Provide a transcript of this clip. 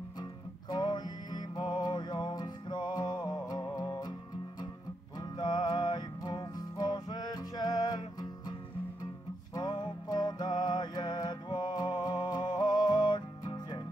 Koi moją skroń. Tutaj Bóg Stworzyciel swą podaje dłoń.